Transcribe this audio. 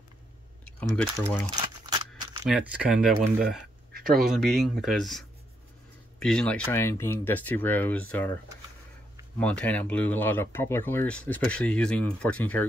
I'm good for a while. I mean, that's kind of one of the struggles in beading, because using like Cheyenne Pink, Dusty Rose, or Montana Blue, a lot of popular colors, especially using 14 karat.